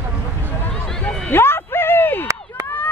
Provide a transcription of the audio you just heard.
יופי!